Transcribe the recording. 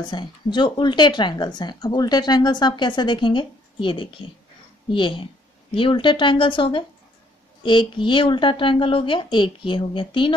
हैं जो उल्टे ट्रायंगल्स हैं। अब उल्टे ट्रायंगल्स आप कैसे देखेंगे, ये देखिए, ये है, ये उल्टे ट्रायंगल्स हो गए, एक ये उल्टा ट्रायंगल हो गया, एक ये हो गया, तीनों।